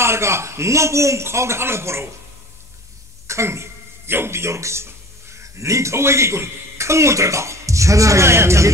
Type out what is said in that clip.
ꯉꯥꯕꯣꯡ ꯈꯥꯎꯗ ꯍꯥꯞꯂꯒ ꯄꯨꯔꯛꯎ꯫ ꯈꯪꯅꯤ, ꯌꯧꯗꯤ ꯌꯧꯔꯛꯈꯤꯁꯅꯨ꯫ ꯅꯤꯡꯊꯧ ꯑꯩꯒꯤ ꯒꯨꯟ ꯈꯪꯉꯣꯏꯗ꯭ꯔꯗ? ꯁꯅꯥ ꯌꯥꯊꯪ꯫